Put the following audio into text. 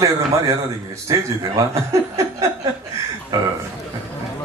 ஏறுற மாதிரி ஏறாதீங்க, ஸ்டேஜ் இது. வா.